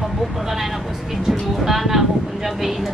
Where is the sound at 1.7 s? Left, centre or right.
Centre.